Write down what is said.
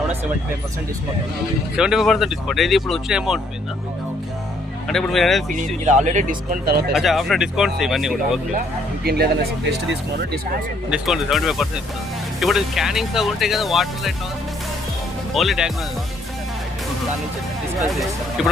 కూడా 75% డిస్కౌంట్ ఉంది. 75% డిస్కౌంట్. ఇది ఇప్పుడు వచ్చిన అమౌంట్ మీద? అంటే ఇప్పుడు మీరు అనేది 60 ఇది ఆల్రెడీ డిస్కౌంట్ తర్వాత. అచ్చా, ఆఫ్టర్ డిస్కౌంట్స్ ఇవన్నీ కూడా, ఓకే. ఇంకేం లేదన్నా టెస్ట్ తీసుకున్నారు, డిస్కౌంట్స్. డిస్కౌంట్ 75% ఇస్తున్నారు. ఇప్పుడు స్కానింగ్స్ అవి ఉంటాయి కదా, వాటర్ ఎట్లా? ఓన్లీ డయాగ్నోస్ దాని నుంచి డిస్కస్ చేస్తాం. ఇప్పుడు.